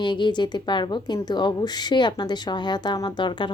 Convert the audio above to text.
এগিয়ে যেতে পারবো, কিন্তু অবশ্যই আপনাদের সহায়তা আমার দরকার।